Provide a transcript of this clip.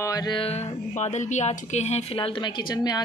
और बादल भी आ चुके हैं। फ़िलहाल तो मैं किचन में आ